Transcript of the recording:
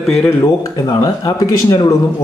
പേര് ലോക്ക് എന്നാണ്. ആപ്ലിക്കേഷൻ ഞാൻ ഇവിടെ ഒന്നും